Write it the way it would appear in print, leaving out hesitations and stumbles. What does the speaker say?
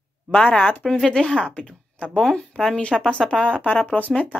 Barato pra me vender rápido, tá bom? Pra mim já passar para a próxima etapa.